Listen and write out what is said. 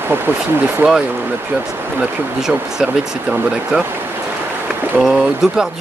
Propres films des fois, et on a pu déjà observer que c'était un bon acteur. Depardieu.